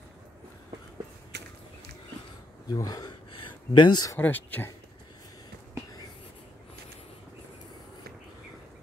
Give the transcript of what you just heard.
જુઓ, dense forest છે.